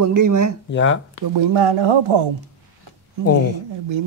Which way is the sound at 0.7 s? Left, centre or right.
Left.